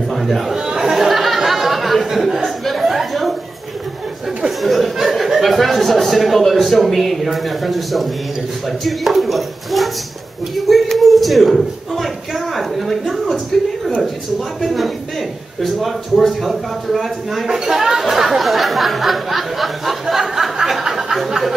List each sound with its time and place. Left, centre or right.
0.1 s a man's voice: centre
0.7 s chatter: centre
2.1 s chuckle: centre
4.5 s chatter: centre
4.9 s speech: centre
10.5 s a sound: centre
12.5 s speech: centre
14.6 s speech: centre
17.5 s a sound: centre